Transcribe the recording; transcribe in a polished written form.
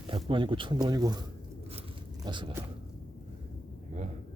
100번이고 1000번이고 왔어봐. 이거.